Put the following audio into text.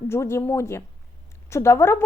Джуді Муді. Чудова робота.